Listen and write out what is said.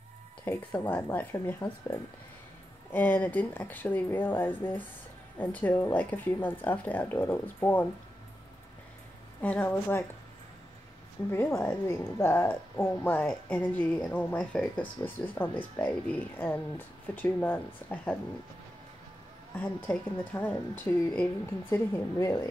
Takes the limelight from your husband. And I didn't actually realize this until like a few months after our daughter was born. And I was like realizing that all my energy and all my focus was just on this baby, and for 2 months I hadn't taken the time to even consider him really.